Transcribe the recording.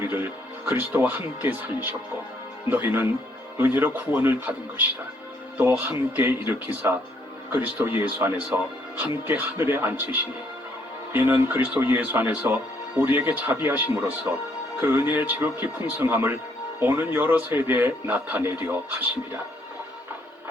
우리를 그리스도와 함께 살리셨고 너희는 은혜로 구원을 받은 것이라. 또 함께 일으키사 그리스도 예수 안에서 함께 하늘에 앉히시니 이는 그리스도 예수 안에서 우리에게 자비하심으로써 그 은혜의 지극히 풍성함을 오는 여러 세대에 나타내려 하심이라.